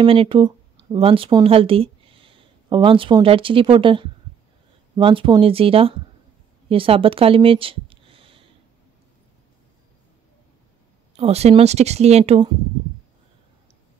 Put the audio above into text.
मैंने 1 स्पून हल्दी, 1 spoon red chilli powder, 1 spoon ज़ीरा, ये साबुत काली मिर्च और सिनेमन स्टिक्स लिए 2।